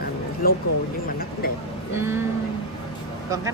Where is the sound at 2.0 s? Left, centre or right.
Centre.